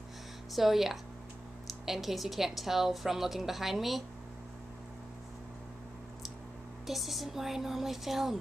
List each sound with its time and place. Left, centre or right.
0.5 s a woman's voice: centre
6.9 s a woman's voice: centre